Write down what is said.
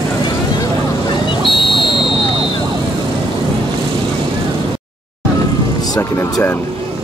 Second and 10.